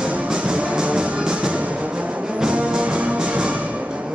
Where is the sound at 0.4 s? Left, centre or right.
Right.